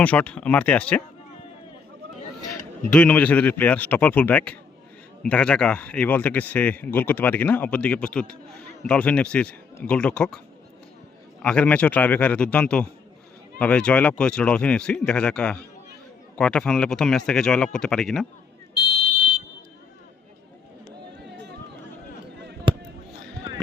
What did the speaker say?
Shot মারতে আসছে 2 নম্বর জার্সিদের player, stopper full back. দেখা যাক এই বল থেকে সে গোল করতে পারে কিনা। অপরদিকে প্রস্তুত ডলফিন এফসির গোলরক্ষক। আগের ম্যাচেও ট্রাইবেকারে দুর্দান্তভাবে জয়লাভ করেছিল ডলফিন এফসি। দেখা যাক কোয়ার্টার ফাইনালে প্রথম ম্যাচ থেকে জয়লাভ করতে পারে কিনা।